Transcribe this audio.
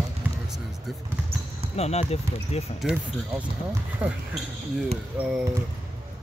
I say it's difficult. No, not difficult. Different. Different. I was like, huh? Yeah.